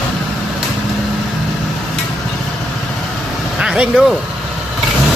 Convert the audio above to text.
อ่ะเร่งดู